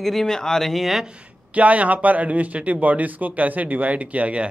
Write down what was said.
में आ रही हैं, क्या यहाँ पर एडमिनिस्ट्रेटिव बॉडीज को कैसे डिवाइड किया गया।